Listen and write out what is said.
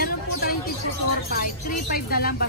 Meron po tayong tig 4-5, 3-5 na lang.